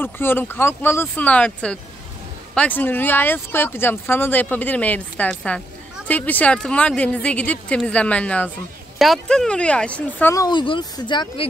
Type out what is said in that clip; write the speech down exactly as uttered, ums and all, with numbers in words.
Korkuyorum. Kalkmalısın artık. Bak şimdi Rüya'ya spa yapacağım. Sana da yapabilirim eğer istersen. Tek bir şartım var, denize gidip temizlenmen lazım. Yattın mı Rüya? Şimdi sana uygun sıcak ve